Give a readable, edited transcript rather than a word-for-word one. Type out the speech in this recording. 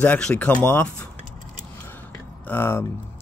Actually come off.